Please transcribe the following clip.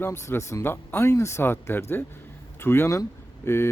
Sırasında aynı saatlerde Tuğyan'ın